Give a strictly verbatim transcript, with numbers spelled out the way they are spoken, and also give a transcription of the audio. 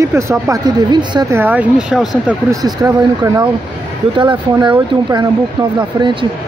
E pessoal, a partir de vinte e sete reais, Michel Santa Cruz, se inscreva aí no canal. E o telefone é oito um Pernambuco, nove na frente.